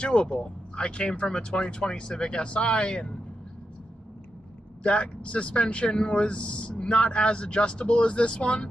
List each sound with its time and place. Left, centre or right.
0.0 s speech: left
4.8 s speech: left